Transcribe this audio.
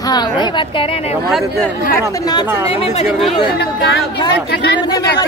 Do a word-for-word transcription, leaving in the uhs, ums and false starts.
हाँ, वही बात कह रहे हैं ना, रमा देते हैं, इतना इतना आनंदित कर देते हैं। थकान।